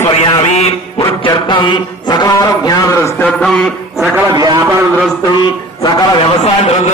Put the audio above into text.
పర్యామి వృత్యర్థం సకలారోగ్యాభివృద్ధ్యర్థం సకల వ్యాపార దృష్టం సకల వ్యవసాయ.